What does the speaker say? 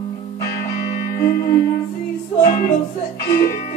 Como un narciso floreíste.